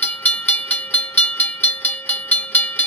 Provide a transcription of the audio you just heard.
(no speech)